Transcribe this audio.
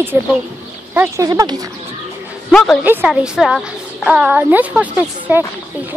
შეიძლება რაც შეიძლება გითხრათ. მოკლედ ეს არის Need for Speed-ზე.